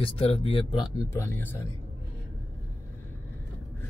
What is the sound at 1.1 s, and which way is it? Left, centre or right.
Speech, centre.